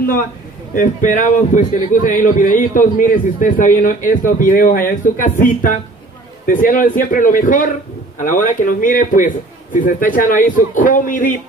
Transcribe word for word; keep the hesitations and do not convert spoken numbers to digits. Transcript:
Esperamos pues que les gusten ahí los videitos. Mire, si usted está viendo estos videos allá en su casita, deseándole siempre lo mejor. A la hora que nos mire, pues, si se está echando ahí su comidita.